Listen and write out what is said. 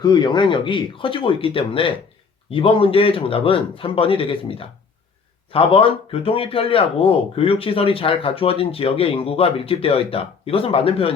그 영향력이 커지고 있기 때문에 이번 문제의 정답은 3번이 되겠습니다. 4번 교통이 편리하고 교육시설이 잘 갖추어진 지역에 인구가 밀집되어 있다. 이것은 맞는 표현이죠.